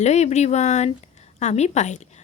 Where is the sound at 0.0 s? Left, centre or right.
Left.